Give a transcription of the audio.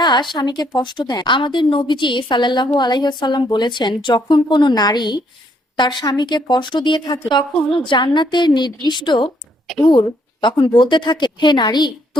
স্বামীকে কষ্ট দেন, আমাদের নবীজি সাল্লাল্লাহু আলাইহি ওয়াসাল্লাম বলেছেন, যখন কোনো নারী তার স্বামীকে কষ্ট দিয়ে থাকে তখন জান্নাতের নির্দিষ্ট হুর তখন বলতে থাকে, হে নারী,